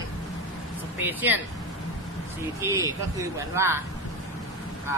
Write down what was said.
Station 4T ก็คือเหมือนว่า